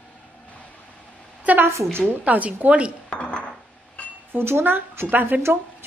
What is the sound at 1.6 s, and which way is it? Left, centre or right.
Speech, right.